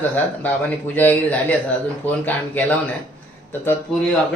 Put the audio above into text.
असतात बाबांनी पूजा वगैरे झाली असतात, अजून फोन काय आम्ही केला नाही. तर तत्पूर्वी.